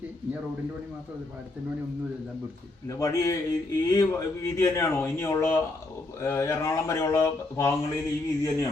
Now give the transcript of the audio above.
ഇനി റോഡിന്റെ പണി മാത്രമല്ല, പാലത്തിന്റെ പണി ഒന്നുമില്ല, എല്ലാം പൂർത്തി. ഇല്ല, വഴി ഈ വീതി തന്നെയാണോ ഇനിയുള്ള എറണാകുളം വരെയുള്ള ഭാഗങ്ങളിൽ ഈ വീതി തന്നെയാണോ?